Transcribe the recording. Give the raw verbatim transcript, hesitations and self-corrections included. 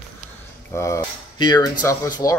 Uh, here in Southwest Florida.